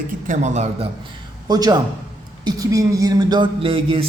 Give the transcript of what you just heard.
Temalarda. Hocam 2024 LGS.